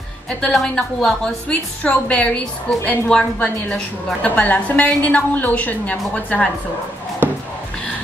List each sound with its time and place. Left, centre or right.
0.5 s a woman's voice: centre